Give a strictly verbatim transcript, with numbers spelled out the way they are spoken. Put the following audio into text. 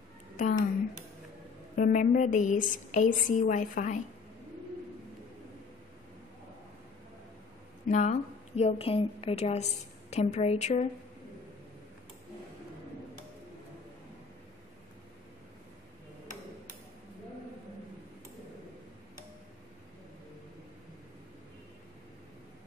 Done. Remember this A C Wi-Fi. Now you can adjust temperature.